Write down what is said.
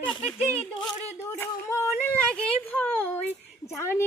দেখেছি দূর দূর মন লাগে ভয় জানি।